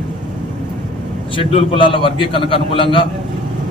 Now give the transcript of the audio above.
Schedule కులాల వర్గీకరణకు అనుకూలంగా.